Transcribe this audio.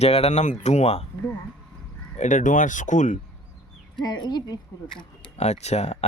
জায়গাটার নাম ডুয়া। এটা ডুয়ার স্কুল। হ্যাঁ, এই স্কুলটা। আচ্ছা।